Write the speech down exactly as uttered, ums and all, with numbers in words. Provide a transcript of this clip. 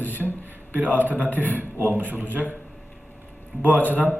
için bir alternatif olmuş olacak. Bu açıdan.